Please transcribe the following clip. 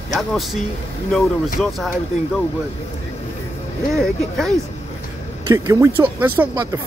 Y'all gonna see, you know, the results of how everything go, but yeah, it get crazy. Can we talk? Let's talk about the